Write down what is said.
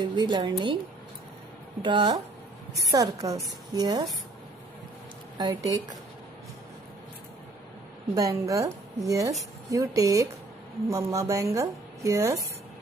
Will be learning draw circles. Yes, I take bangle. Yes, you take mama bangle. Yes.